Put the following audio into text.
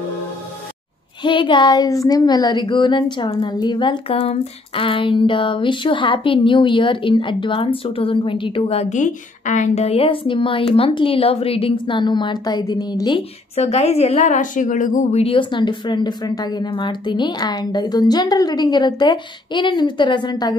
Hey guys, ನಿಮ್ಮೆಲ್ಲರಿಗೂ ನನ್ನ ಚಾನಲ್ನಲ್ಲಿ welcome and wish you happy new year in advance 2022ಗಾಗಿ. And S, ನಿಮ್ಮ ಈ monthly love readings ನಾನು ಮಾಡ್ತಾ ಇದ್ದೀನಿ ಇಲ್ಲಿ. ಸೊ ಗೈಸ್, ಎಲ್ಲ ರಾಶಿಗಳಿಗೂ ವಿಡಿಯೋಸ್ ನಾನು ಡಿಫ್ರೆಂಟ್ ಡಿಫ್ರೆಂಟ್ ಆಗೇನೆ ಮಾಡ್ತೀನಿ. ಆ್ಯಂಡ್ ಇದೊಂದು ಜನರಲ್ ರೀಡಿಂಗ್ ಇರುತ್ತೆ, ಏನೇನು ನಿಮ್ಮ ಜೊತೆ ರೆಸನೆಂಟ್ ಆಗುತ್ತೆ.